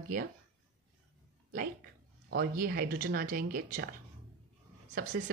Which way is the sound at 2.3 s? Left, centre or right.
Right.